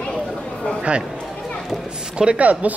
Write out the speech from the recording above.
はい。これか、もし。